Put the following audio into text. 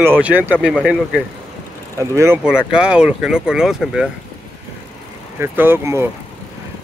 Los 80 me imagino que anduvieron por acá, o los que no conocen, ¿verdad? Es todo como